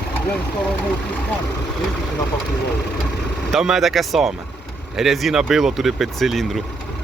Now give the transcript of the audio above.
Я скоро мив піска, видиш, напакував. Та в мене таке саме. Грязі набило туди під циліндру.